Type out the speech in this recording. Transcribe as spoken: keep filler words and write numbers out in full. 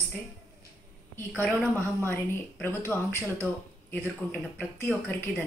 నమస్తే. ఈ కరోనా మహమ్మారిని ప్రభుత్వ ఆంక్షలతో ఎదుర్కొంటున్న ప్రతి ఒక్కరికి.